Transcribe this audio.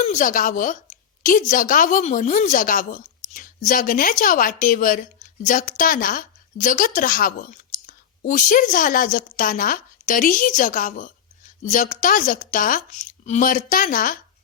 जगावं की जगावं म्हणून जगावं? जगण्याच्या वाटेवर जगताना जगत राहावं. उशीर झाला जगताना तरीही जगावं. जगता जगता मरताना.